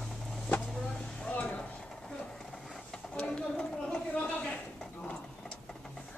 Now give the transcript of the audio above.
Oh gosh. Oh, you got hook it, hook it, hook it.